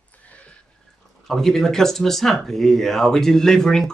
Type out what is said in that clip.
Are we keeping the customers happy? Are we delivering